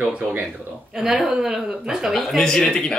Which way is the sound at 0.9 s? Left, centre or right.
Centre.